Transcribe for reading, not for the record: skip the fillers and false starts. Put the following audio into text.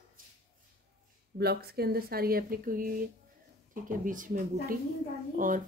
Blocks के अंदर सारी एप्लिक हुई हुई है, ठीक है, बीच में बूटी और।